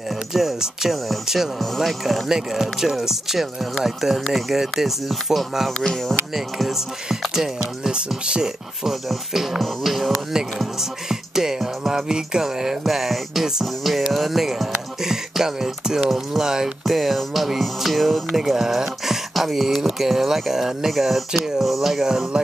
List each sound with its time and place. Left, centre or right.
0.3 s speech: centre
2.2 s speech: centre
5.8 s speech: centre
6.3 s speech: centre